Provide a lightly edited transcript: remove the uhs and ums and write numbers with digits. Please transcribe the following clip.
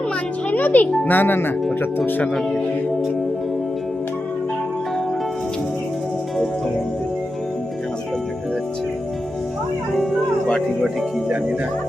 মানসাই নদী? না না না, ওটা তোরসা নদী। বৌদ্ধ মন্দির এখান থেকে হালকা দেখা যাচ্ছে। বাটি বাটি কি জানি না।